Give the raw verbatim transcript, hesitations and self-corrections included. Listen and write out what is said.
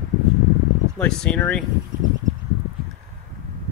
Nice scenery.